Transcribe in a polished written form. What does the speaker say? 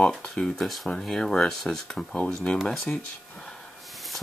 Up to this one here where it says compose new message.